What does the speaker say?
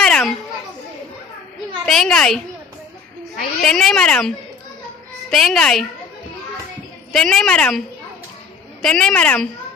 மரம், தேங்காய், தென்னை மரம், தேங்காய், தென்னை மரம், தென்னை மரம்.